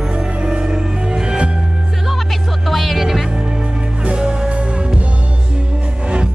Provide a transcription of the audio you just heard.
ซื้อลงมาเป็นสูตรตัวเองเลยดีไหม